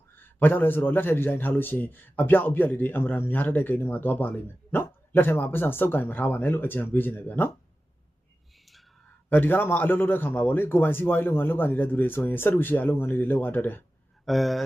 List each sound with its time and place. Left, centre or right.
0.2 s a man's voice: left
8.5 s whispering: centre
9.3 s a man's voice: left
14.3 s speech: centre